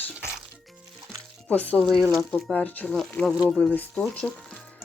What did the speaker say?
Посолила, поперчила лавровий листочок.